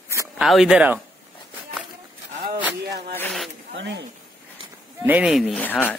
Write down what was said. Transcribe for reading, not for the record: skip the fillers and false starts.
आओ, इधर आओ. आओ भैया, हमारे कौन है? नहीं, हाँ.